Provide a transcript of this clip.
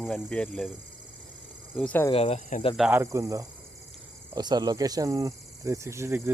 కనిపించట్లేదు. చూసారు కదా ఎంత డార్క్ ఉందో. ఒకసారి లొకేషన్ 360 డిగ్రీస్.